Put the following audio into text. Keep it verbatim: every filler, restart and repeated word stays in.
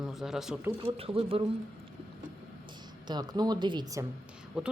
Ну, зараз отут от виберу. Так, ну от дивіться. Отут.